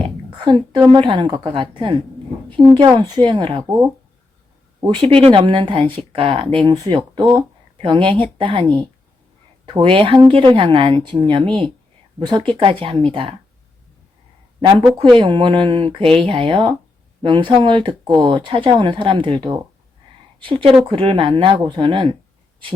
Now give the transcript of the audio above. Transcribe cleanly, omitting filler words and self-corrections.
큰 뜸을 하는 것과 같은 힘겨운 수행을 하고 50일이 넘는 단식과 냉수욕도 병행했다 하니 도의 한기를 향한 집념이 무섭기까지 합니다. 남복후의 용모는 괴이하여 명성을 듣고 찾아오는 사람들도 실제로 그를 만나고서는